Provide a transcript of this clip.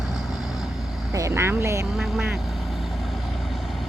แต่น้ำแรงมากๆ